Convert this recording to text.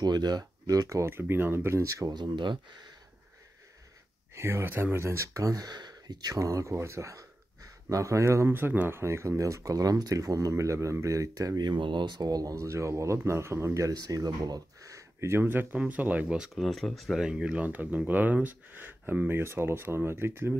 Bu yerda 4 qavatli binoni birinchi qavatida yevro ta'mirdan chiqqan 2 xonali kvartira. Narxini keladigan bo'lsak, narxini ekranda yozib qoldiramiz. Telefon nomerlar bilan birgalikda bemalol savollaringizga javob olib, narxini ham kelishsangizlar bo'ladi. Videomiz yoqqan bo'lsa, like bosib qo'yasizlar. Sizlarga yangi videolarni taqdim qilarmiz. Hammaga sog'lik, salomatlik tilaymiz.